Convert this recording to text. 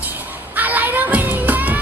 อะไรนะไม่ได้